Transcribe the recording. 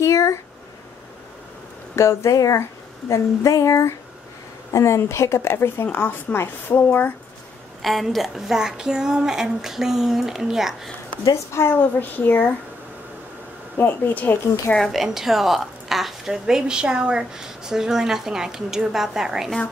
Here, go there, then there, and then pick up everything off my floor and vacuum and clean. And yeah, this pile over here won't be taken care of until after the baby shower, so there's really nothing I can do about that right now.